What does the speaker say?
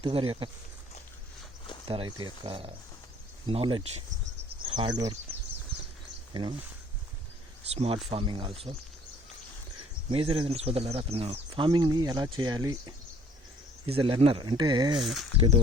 గారి యొక్క, రైతు యొక్క knowledge, hard work, smart farming also. Major ఏంటంటే సోదరులారా, అతను ఫార్మింగ్ని ఎలా చేయాలి, is a learner. అంటే ఏదో.